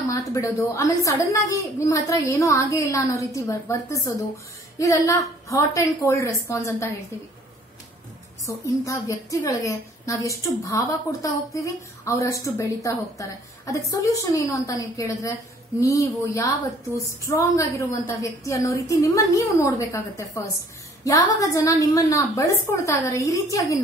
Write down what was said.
ಮಾತು ಬಿಡೋದು, ಆಮೇಲೆ ಸಡನ್ ಆಗಿ ನಿಮ್ಮ ಹತ್ರ ಏನೋ ಆಗೇ ಇಲ್ಲ ಅನ್ನೋ ರೀತಿ ವರ್ತಿಸೋದು, ಇದೆಲ್ಲ hot and cold response ಅಂತ ಹೇಳ್ತೀವಿ. ಸೊ ಇಂಥ ವ್ಯಕ್ತಿಗಳಿಗೆ ನಾವ್ ಎಷ್ಟು ಭಾವ ಕೊಡ್ತಾ ಹೋಗ್ತೀವಿ, ಅವರಷ್ಟು ಬೆಳೀತಾ ಹೋಗ್ತಾರೆ. ಅದಕ್ಕೆ ಸೊಲ್ಯೂಷನ್ ಏನು ಅಂತ ನೀವು ಕೇಳಿದ್ರೆ, ನೀವು ಯಾವತ್ತು ಸ್ಟ್ರಾಂಗ್ ಆಗಿರುವಂತ ವ್ಯಕ್ತಿ ಅನ್ನೋ ರೀತಿ ನಿಮ್ಮನ್ನ ನೀವು ನೋಡ್ಬೇಕಾಗತ್ತೆ ಫಸ್ಟ್. ಯಾವಾಗ ಜನ ನಿಮ್ಮನ್ನ ಬಳಸ್ಕೊಳ್ತಾ ಇದಾರೆ ಈ ರೀತಿಯಾಗಿ.